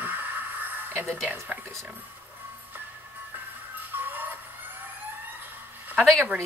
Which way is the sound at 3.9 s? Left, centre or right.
Right.